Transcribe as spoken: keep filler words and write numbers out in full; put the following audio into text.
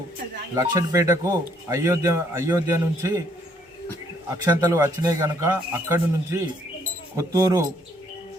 లక్షెట్టిపేటకు అయోధ్య అయోధ్య నుంచి అక్షంతలు వచ్చినాయి కనుక అక్కడి నుంచి కొత్తూరు.